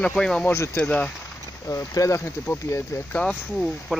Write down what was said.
Na kojima možete da predahnete, popijete kafu.